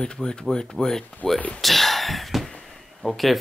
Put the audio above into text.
Wait, wait, wait, wait, wait. Okay.